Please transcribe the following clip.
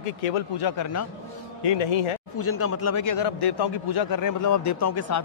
कि केवल पूजा करना ही नहीं है। पूजन का मतलब है कि अगर आप देवताओं की पूजा कर रहे हैं, मतलब आप देवताओं के साथ।